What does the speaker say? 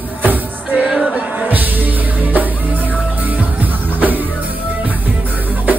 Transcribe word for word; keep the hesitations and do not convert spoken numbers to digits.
Still.